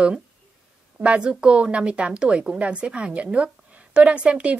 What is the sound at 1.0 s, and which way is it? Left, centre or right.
A woman's voice, right.